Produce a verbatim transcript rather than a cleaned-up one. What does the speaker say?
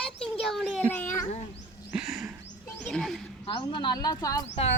திங்க முடியலையா? அவங்க நல்லா சாப்பிட்டா.